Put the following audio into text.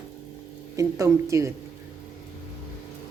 เป็นต้มจืด